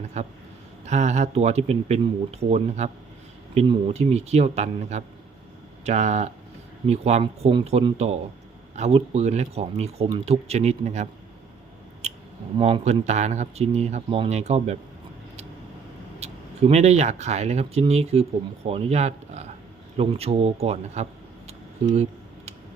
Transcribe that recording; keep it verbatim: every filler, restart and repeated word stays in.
นะครับ ถ้าถ้าตัวที่เป็นเป็นหมูโทนนะครับ เป็นหมูที่มีเขี้ยวตันนะครับ จะมีความคงทนต่ออาวุธปืนและของมีคมทุกชนิดนะครับ มองเพลินตานะครับ ชิ้นนี้ครับ มองยังไงก็แบบ คือไม่ได้อยากขายเลยครับ ชิ้นนี้คือผมขออนุญาต ลงโชว์ก่อนนะครับ คือ